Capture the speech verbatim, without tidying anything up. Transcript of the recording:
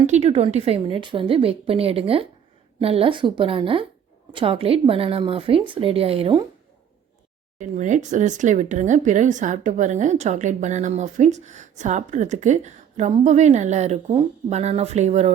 Twenty to twenty five minutes வந்து back பண்ணி எடுங்க. நல்லா சூப்பரான chocolate banana muffins ready ஆயிரும். டென் மினிட்ஸ் ரெஸ்ட்டில் விட்டுருங்க. பிறகு சாப்பிட்டு பாருங்கள். Chocolate banana muffins சாப்பிட்றதுக்கு ரொம்பவே நல்லா இருக்கும். பனானா ஃப்ளேவரோட.